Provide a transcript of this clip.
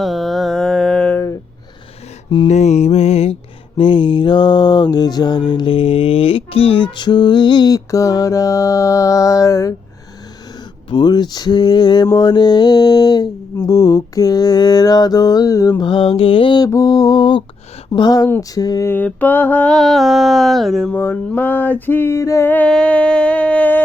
নেই মেঘ নেই রং জানলে কিছুই করার, পুড়ছে মনে বুকের আদল ভাঙে বুক ভাঙছে পাহাড়, মন মাঝি রে।